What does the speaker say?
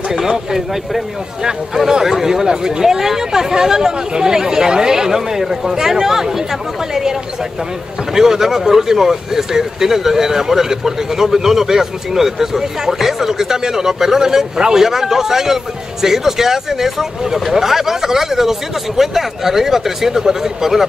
Que no hay premios. El año pasado lo mismo le hicieron. Gané y no me reconocieron. Ganó y tampoco le dieron premio. Exactamente. Amigo, nada más por último, tiene el amor al deporte. Dijo, no nos veas un signo de peso aquí, porque eso es lo que están viendo, no, perdóname, ya van 2 años seguidos que hacen eso. Ay, vamos a cobrarle de 250 hasta arriba 300, 400 por una.